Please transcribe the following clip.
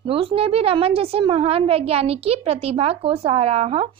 रूस ने भी रमन जैसे महान वैज्ञानिक की प्रतिभा को सराहा।